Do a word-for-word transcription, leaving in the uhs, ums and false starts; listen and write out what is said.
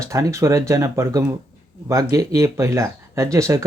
સ્થાનિક સ્વરાજ્યના પડઘમ વાગે એ પહેલાં રાજ્ય સરકાર.